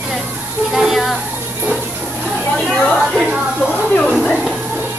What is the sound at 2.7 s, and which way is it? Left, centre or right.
Chatter, centre.